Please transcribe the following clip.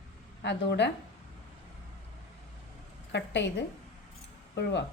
അതൂടെ cut ചെയ്ത് ഒഴിവാക്കും.